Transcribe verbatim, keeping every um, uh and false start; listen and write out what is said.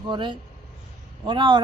করে ওরা।